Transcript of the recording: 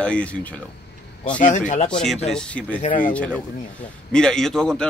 La vida he sido hincha de la U. Cuando estabas en Chalaco eras hincha de la U. Siempre fui hincha de la U. Tenía, claro. Mira, y yo te voy a contar.